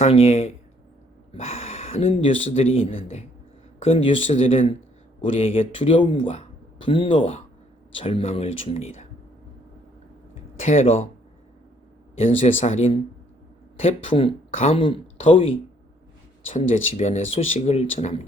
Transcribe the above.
세상에 많은 뉴스들이 있는데 그 뉴스들은 우리에게 두려움과 분노와 절망을 줍니다. 테러, 연쇄살인, 태풍, 가뭄, 더위, 천재지변의 소식을 전합니다.